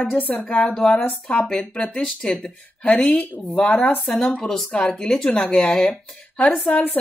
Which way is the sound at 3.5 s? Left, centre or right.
Left.